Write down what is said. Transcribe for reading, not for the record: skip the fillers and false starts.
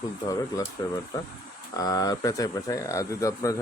খুলতে হবে গ্লাস ফাইবারটা, আর পেঁচায় পেঁচায়। আর যদি আপনার